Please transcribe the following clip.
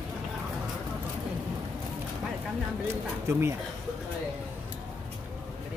Pak, kami ambilin, Pak. Cumi ya?